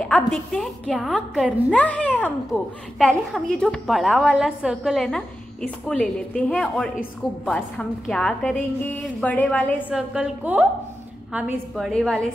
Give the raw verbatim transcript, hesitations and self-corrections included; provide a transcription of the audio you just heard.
अब देखते हैं क्या करना है हमको। पहले हम ये जो बड़ा वाला सर्कल है ना, इसको ले लेते हैं और इसको बस हम क्या करेंगे, इस बड़े वाले सर्कल को हम इस बड़े वाले।